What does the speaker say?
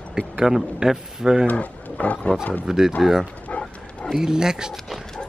Ik kan hem even... Oh god, hebben we dit weer. Relaxed.